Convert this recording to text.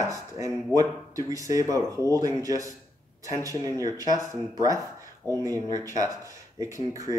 And what do we say about holding just tension in your chest and breath only in your chest? It can create